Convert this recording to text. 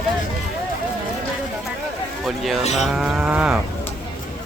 คนเยอะมาก